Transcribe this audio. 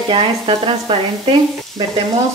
Ya está transparente. Vertemos.